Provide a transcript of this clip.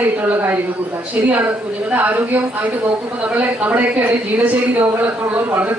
ആയിട്ടുള്ള കാര്യങ്ങൾ കൊടുക്കുക. ശരിയാണ്, കുഞ്ഞുങ്ങളുടെ ആരോഗ്യം ആയിട്ട് നോക്കുമ്പോൾ നമ്മുടെയൊക്കെ ഇടയിൽ ജീവിതശൈലി രോഗങ്ങളൊക്കെ ഉള്ളവർ വളരെ.